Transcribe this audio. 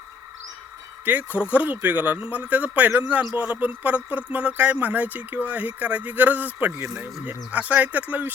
ते खरोखरच उपयोगाला आलं. मला त्याचा पहिल्यांदा अनुभव आला, पण परत परत मला काय म्हणायची किंवा हे करायची गरजच पडली नाही. म्हणजे असा आहे त्यातला विषय.